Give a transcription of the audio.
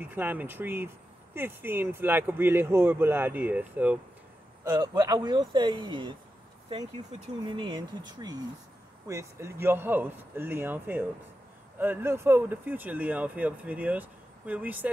Climbing trees. This seems like a really horrible idea. So, what I will say is, thank you for tuning in to Trees with your host, Leon Phelps. Look forward to future Leon Phelps videos where we say.